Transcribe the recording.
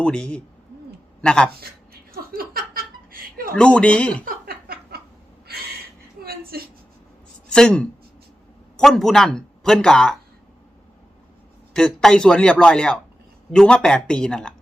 รู้ดี นะครับ รู้ดี มันสิ ซึ่งคนผู้นั้นเพิ่นกะ ถูกไต่สวนเรียบร้อยแล้ว อยู่มา8 ปีนั่นล่ะ